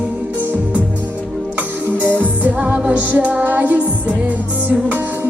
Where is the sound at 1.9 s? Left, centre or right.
Right.